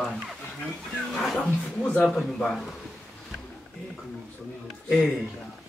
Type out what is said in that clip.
Akamfukuza hapa nyumbani. Eh.